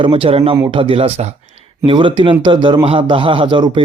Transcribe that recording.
कर्मचाऱ्यांना मोठा दिलासा. निवृत्तीनंतर दरमहा 10,000 रुपये.